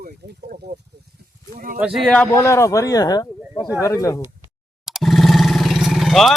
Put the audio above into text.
પછી આ બોલેરો ભરીએ છે, પછી ભરી લેવું. હા.